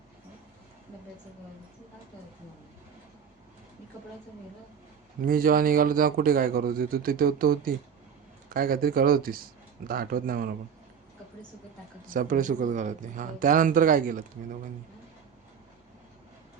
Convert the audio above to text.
डब्याचं करत होती, काय करत होती मम्मी? मी कपड्याचं नेलं. मी जेव्हा निघालो तेव्हा कुठे काय करत होती तू? तिथे होती, काय काहीतरी करत होतीस, आता आठवत नाही मला पण. कपडे सुकत टाकत. कपडे सुकत घालत नाही. हां, त्यानंतर काय केलं तुम्ही दोघांनी?